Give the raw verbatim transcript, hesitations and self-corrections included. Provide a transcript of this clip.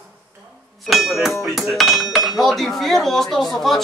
No, din fierul ăsta o să facem.